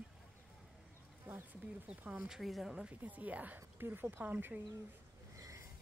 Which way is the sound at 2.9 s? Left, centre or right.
Right.